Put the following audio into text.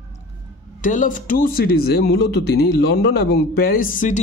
Tale of two সিটিজে মূলত তিনি London এবং প্যারিস সিটি।